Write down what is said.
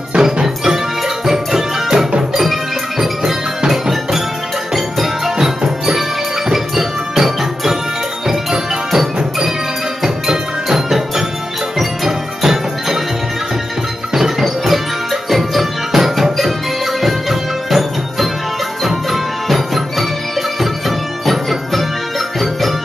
(no speech)